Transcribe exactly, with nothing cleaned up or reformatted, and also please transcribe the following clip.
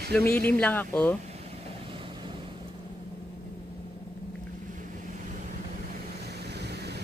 Lumilim lang ako.